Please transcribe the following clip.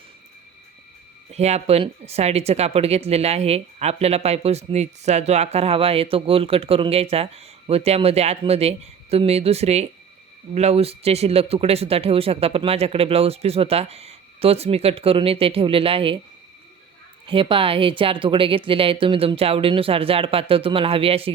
हे आपण साडीचं कापड घेतलेलं आहे. आपल्याला पायपुसणीचा जो आकार हवा आहे तो गोल कट करून घ्यायचा व त्यामध्ये आतमध्ये तुम्ही दुसरे ब्लाऊजचे शिल्लक तुकडेसुद्धा ठेवू शकता, पण माझ्याकडे ब्लाऊज पीस होता तोच मी कट करून इथे ठेवलेला आहे. हे पहा, हे 4 तुकडे घेतलेले आहेत. तुम्ही तुमच्या आवडीनुसार जाड पातळ तुम्हाला हवी अशी.